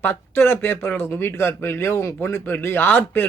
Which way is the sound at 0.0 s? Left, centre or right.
Left.